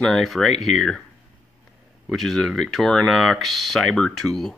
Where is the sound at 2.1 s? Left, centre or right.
Centre.